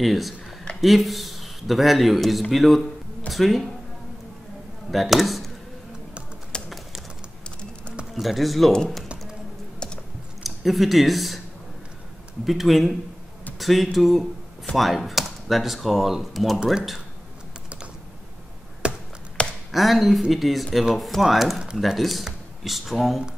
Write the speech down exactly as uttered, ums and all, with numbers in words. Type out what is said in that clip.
Is if the value is below three, that is that is low. If it is between three to five, that is called moderate, and if it is above five, that is strong.